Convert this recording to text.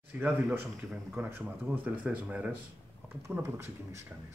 Σειρά δηλώσεων κυβερνητικών αξιωματούχων τις τελευταίες μέρες. Από πού να πρωτοξεκινήσει κανείς;